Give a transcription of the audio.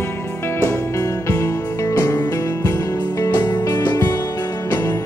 (no speech)